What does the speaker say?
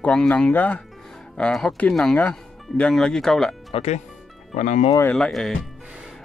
广人噶，福建人噶，量来去够啦，OK。我人无会来会。